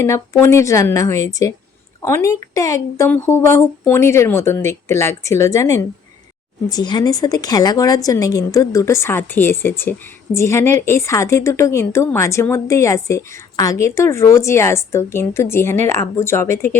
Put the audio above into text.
না পনির রান্না হয়েছে। অনেকটা একদম হুবাহু পনিরের মতন দেখতে লাগছিল জানেন। জিহানের সাথে খেলা করার জন্যে কিন্তু দুটো সাথী এসেছে। জিহানের এই সাথী দুটো কিন্তু মাঝে মধ্যেই আসে, আগে তো রোজই আসতো, কিন্তু জিহানের আব্বু যবে থেকে